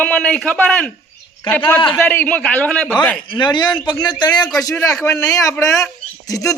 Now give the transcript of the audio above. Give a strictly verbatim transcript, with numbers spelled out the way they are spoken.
મને નહીં ખબર હે ને એ કાકા. પાંચ હજાર એમાં ઘાલવાના બધા. નળિયો ને પગને તળિયા કશું રાખવા નહીં આપણે. સીધું.